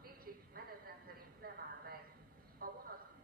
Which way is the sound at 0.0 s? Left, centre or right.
Right.